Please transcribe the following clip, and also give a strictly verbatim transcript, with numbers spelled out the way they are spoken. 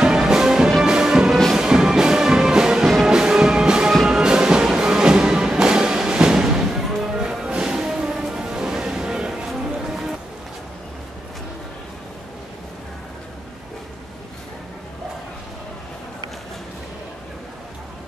(no speech)